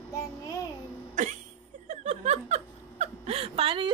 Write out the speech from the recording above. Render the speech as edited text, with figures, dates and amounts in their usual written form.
Ganun. Paano yung